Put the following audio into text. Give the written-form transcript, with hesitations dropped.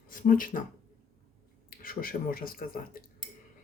Смачна. Що ще можна сказати?